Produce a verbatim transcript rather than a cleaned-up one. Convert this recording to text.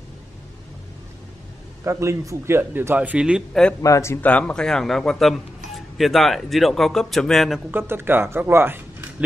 Các link phụ kiện điện thoại Philips S ba chín tám mà khách hàng đang quan tâm. Hiện tại di động cao cấp chấm vn đang cung cấp tất cả các loại.